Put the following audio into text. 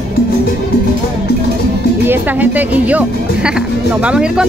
Y esta gente y yo nos vamos a ir con